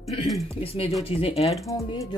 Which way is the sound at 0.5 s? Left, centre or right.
Left.